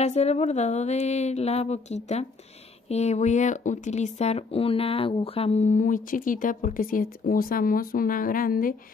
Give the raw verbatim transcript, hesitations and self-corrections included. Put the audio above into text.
Para hacer el bordado de la boquita, eh, voy a utilizar una aguja muy chiquita, porque si usamos una grande.